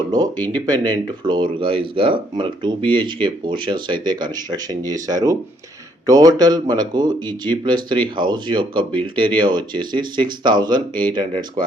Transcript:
లో independent floor వైజ్గా మనకు 2 BHK portions అయితే కన్స్ట్రక్షన్ చేశారు. టోటల్ మనకు ఈ G+3 house యొక్క బిల్ట్ ఏరియా వచ్చేసి 6800 స్క్వేర్.